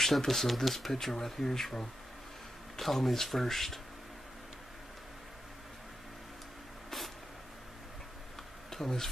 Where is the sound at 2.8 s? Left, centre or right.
Centre.